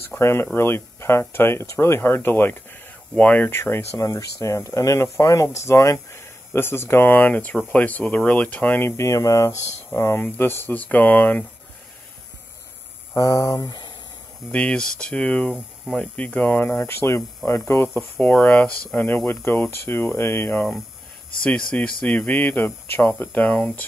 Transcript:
Cram it really packed tight. It's really hard to like wire trace and understand. And in a final design, this is gone. It's replaced with a really tiny BMS. This is gone. These two might be gone. Actually, I'd go with the 4S, and it would go to a CCCV to chop it down.